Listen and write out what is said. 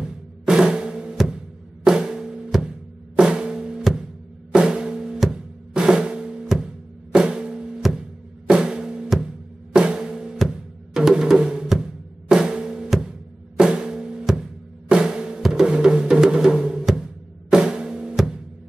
(no speech)